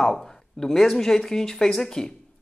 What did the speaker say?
Do mesmo jeito que a gente fez aqui.